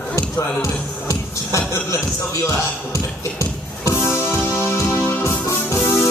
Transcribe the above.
Trying to mess up your act.